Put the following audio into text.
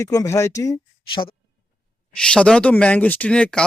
ব্যতিক্রম ভ্যারাইটি। সাধারণত ম্যাঙ্গোস্টিনের।